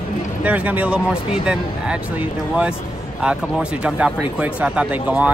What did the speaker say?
There was going to be a little more speed than actually there was. A couple horses jumped out pretty quick, so I thought they'd go on.